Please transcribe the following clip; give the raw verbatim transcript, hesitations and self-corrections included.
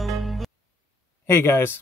Hey guys.